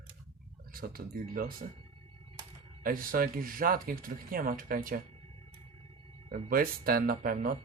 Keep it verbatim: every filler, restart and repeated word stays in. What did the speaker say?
Co to, dildosy? Ej, to są jakieś rzadkie, których nie ma, czekajcie. Bo jest ten na pewno.